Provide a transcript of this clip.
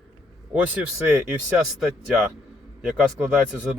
Ось і все, і вся стаття, яка складається з